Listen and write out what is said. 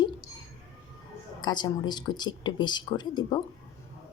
কাঁচামরিচ কুচি একটু বেশি করে দিব।